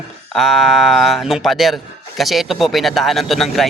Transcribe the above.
nung pader. Kasi ito po, pinadaanan to ng grinder.